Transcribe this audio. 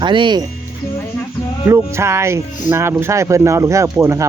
อันนี้ ลูกชายนะครับ ลูกชายเพิ่นเนาะ ลูกชายโปนะครับ